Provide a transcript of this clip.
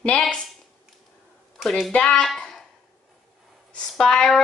Next, put a dot, spiral.